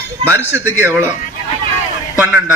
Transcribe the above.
வருஷத்துக்கு எவ்வளவு? 12,000.